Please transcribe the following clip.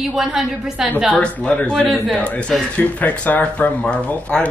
100% dumb. The first letter is even dumb. What is it? It says to Pixar from Marvel. I